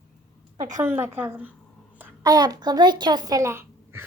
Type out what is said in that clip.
Bakalım bakalım. Ayakkabı kösele.